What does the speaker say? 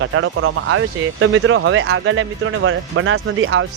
ઘટાડો કરવામાં આવ્યો છે. તો મિત્રો, હવે આગળના મિત્રોને બનાસ નદી આવશે.